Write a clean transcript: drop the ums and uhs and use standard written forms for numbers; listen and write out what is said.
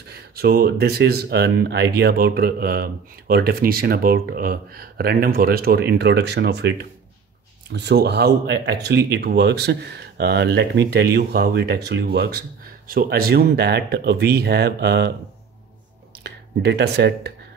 So this is an idea about or definition about random forest or introduction of it. So how actually it works, let me tell you how it actually works. So assume that we have a data set.